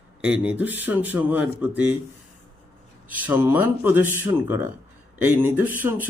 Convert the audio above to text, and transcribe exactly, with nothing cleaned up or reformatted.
এই নিদর্শন সমূহের প্রতি সম্মান প্রদর্শন করা, এই নিদর্শন।